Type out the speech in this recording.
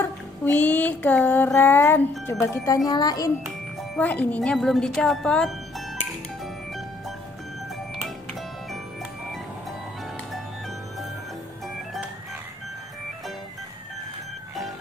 Wih, keren. Coba kita nyalain. Wah, ininya belum dicopot.